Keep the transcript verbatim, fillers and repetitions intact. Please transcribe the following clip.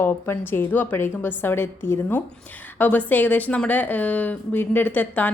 Open ചെയ്തു. അപ്പോഴേക്കും bus അവിടെ എത്തിയിരുന്നു. അപ്പോൾ ബസ് ഏകദേശം നമ്മുടെ വീടിന്റെ അടുത്ത് എത്താൻ.